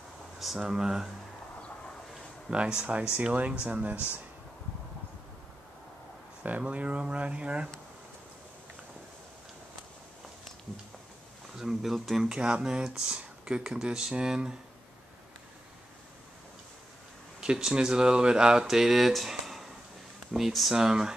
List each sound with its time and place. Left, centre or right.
0.6 s speech: centre
2.5 s speech: right
6.4 s speech: right
11.5 s speech: centre
17.4 s speech: centre